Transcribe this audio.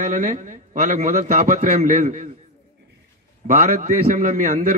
చేయాలనే వాళ్ళకు మొదలు తాపత్రయం లేదు. భారతదేశంలో మీ అందరి.